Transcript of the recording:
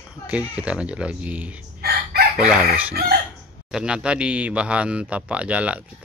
Oke, kita lanjut lagi pola halusnya. Ternyata di bahan tapak jalak kita.